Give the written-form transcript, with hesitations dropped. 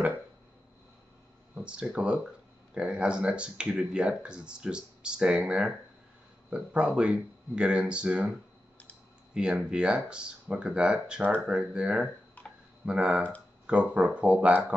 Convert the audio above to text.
It. Let's take a look. Okay, it hasn't executed yet because it's just staying there, but probably get in soon. ENVX, look at that chart right there. I'm gonna go for a pullback